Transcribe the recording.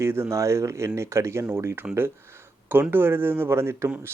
ചെയ്ത് നായകൾ എന്നെ കടിക്കാൻ ഓടിയിട്ടുണ്ട്. കൊണ്ടുവരരുതെന്ന് പറഞ്ഞിട്ടും.